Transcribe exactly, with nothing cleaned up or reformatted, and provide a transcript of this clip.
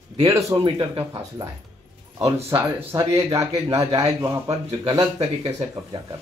डेढ़ सौ मीटर का फासला है और सर, सर ये जाके नाजायज वहाँ पर गलत तरीके से कब्जा कर।